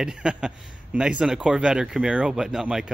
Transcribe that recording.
Nice on a Corvette or Camaro, but not my cup.